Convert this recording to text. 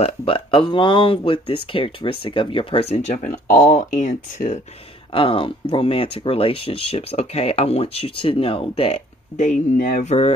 But along with this characteristic of your person jumping all into romantic relationships, okay, I want you to know that they never